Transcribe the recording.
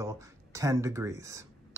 10 degrees.